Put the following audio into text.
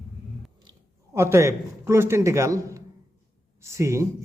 অতএব closed integral C.